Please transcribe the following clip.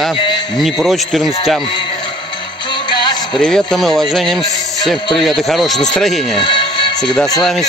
Днепро 14А. С приветом и уважением. Всем привет и хорошего настроения. Всегда с вами.